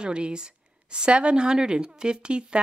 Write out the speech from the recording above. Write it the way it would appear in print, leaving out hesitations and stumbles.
Casualties, 750,000.